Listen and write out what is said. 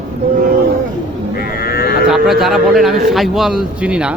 আচ্ছা, আপনারা যারা বলেন আমি শাহিওয়াল চিনি না,